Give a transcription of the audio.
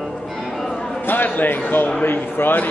Heartland called me Friday.